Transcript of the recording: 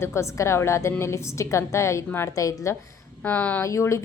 ಅದಕ್ಕೋಸ್ಕರ ಅವಳು ಅದನ್ನೇ ಲಿಪ್ಸ್ಟಿಕ್ ಅಂತ ಇದು ಮಾಡ್ತಾಯಿದ್ಲು. ಇವಳಿಗೆ.